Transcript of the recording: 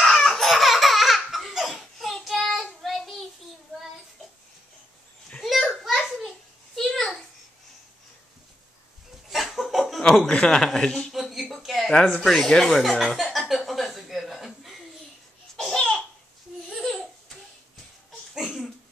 That's buenísimas. No, watch me. Oh gosh. You okay? That was a pretty good one though. That was a good one.